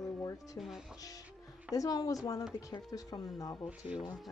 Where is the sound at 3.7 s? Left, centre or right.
Centre.